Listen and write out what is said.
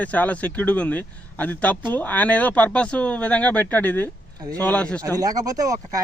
చాలా సెక్యూర్డ్గా ఉంది. అది తప్పు. ఆయన ఏదో పర్పస్ విధంగా పెట్టాడు ఇది సోలార్ సిస్టమ్. అది లేకపోతే ఒక.